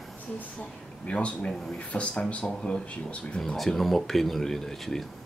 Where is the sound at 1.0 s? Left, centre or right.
Left.